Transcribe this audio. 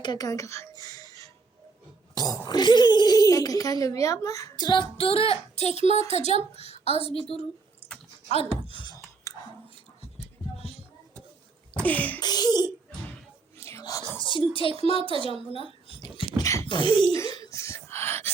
Kanka, kanka bak. Kanka kanka bir yapma. Traktöre tekme atacağım. Az bir durun. Ana. Şimdi tekme atacağım buna.